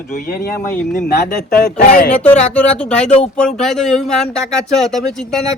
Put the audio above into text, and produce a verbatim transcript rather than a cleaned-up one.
જોઈએ ને યાર, એમને એમ ના દસ્તાવેજ થાય. એને તો રાતો રાત ઉઠાઈ દઉં, ઉપર ઉઠાઈ દઉં એવી મારામાં તાકાત છે, તમે ચિંતા ના.